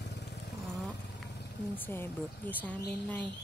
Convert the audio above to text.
Đó, mình sẽ bước đi sang bên này.